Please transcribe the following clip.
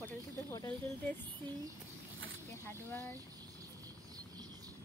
পটল খেতে পটল তুলতে এসেছি আজকে হাটবার।